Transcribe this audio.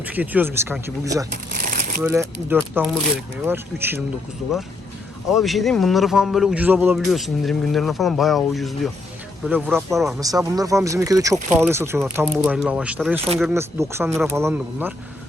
Tüketiyoruz biz kanki, bu güzel. Böyle dörtlü hamburger ekmeği var. 3.29 dolar. Ama bir şey diyeyim mi? Bunları falan böyle ucuza bulabiliyorsun. İndirim günlerine falan bayağı ucuzluyor. Böyle wraplar var. Mesela bunları falan bizim ülkede çok pahalıya satıyorlar. Tam buğdaylı lavaşlar. En son gördüğümde 90 lira falandı bunlar.